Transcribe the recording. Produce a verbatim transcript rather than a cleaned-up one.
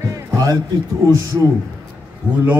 אל תטעו שוב, הוא לא.